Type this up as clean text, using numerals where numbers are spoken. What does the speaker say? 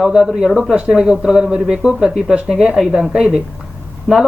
ಯಾವುದಾದ್ರೂ ಎರಡು ಪ್ರಶ್ನೆಗಳಿಗೆ ಉತ್ತರಗಳನ್ನು ಬರೀಬೇಕು. ಪ್ರತಿ ಪ್ರಶ್ನೆಗೆ 5 ಅಂಕ ಇದೆ.